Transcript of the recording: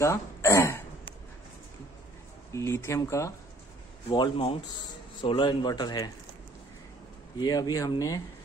का लिथियम का wall mount solar inverter है। ये अभी हमने।